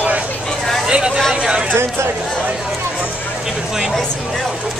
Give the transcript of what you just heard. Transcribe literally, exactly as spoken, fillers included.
Ten seconds. Keep it clean.